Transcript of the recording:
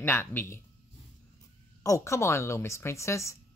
Not me. Oh, come on, little Miss Princess.